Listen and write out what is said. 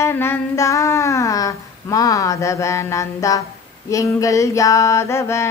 நந்தா மாதவ நந்தா எங்கள் யாதவ.